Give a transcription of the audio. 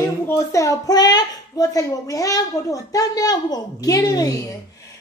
We're gonna say a prayer. We're gonna tell you what we have. We're gonna do a thumbnail. We're gonna get it in.